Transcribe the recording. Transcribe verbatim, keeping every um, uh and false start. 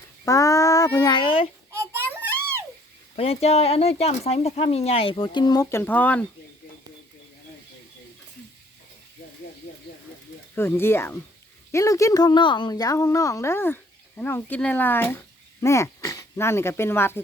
ป้าพ่อใหญ่เอ้ย พ่อใหญ่จอยอันนี้จำใส่มันตะข้ามใหญ่ๆผู้กินมกจนพร เหินเยี่ยมกินลูกกินของน้องอย่าเอาของน้องเด้อให้น้องกินหลายๆแน่นั่นนี่ก็เป็นวัดคือ